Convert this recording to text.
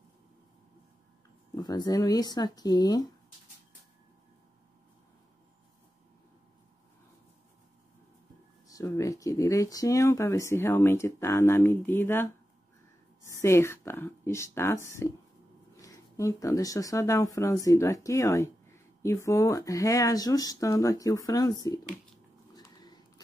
Vou fazendo isso aqui. Deixa eu ver aqui direitinho, pra ver se realmente tá na medida certa. Está sim. Então, deixa eu só dar um franzido aqui, ó. E vou reajustando aqui o franzido.